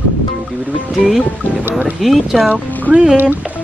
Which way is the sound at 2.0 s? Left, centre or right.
Centre.